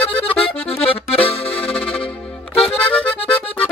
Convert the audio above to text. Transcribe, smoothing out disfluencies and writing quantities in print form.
(no speech)